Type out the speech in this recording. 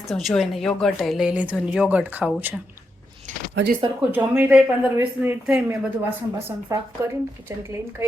તો જો એને યોગર્ટ લઈ લીધું ને યોગર્ટ ખાવું છે. હજી સરખું જમી રહી, 15-20 મિનિટ થઈ, મેં બધું વાસણ બાસણ સાફ કરીને કિચન ક્લીન કરી.